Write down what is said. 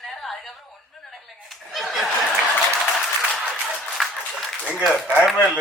நேரம், அதுக்கப்புறம் ஒண்ணும் நடக்கலைங்க. எங்க டைமே இல்லை.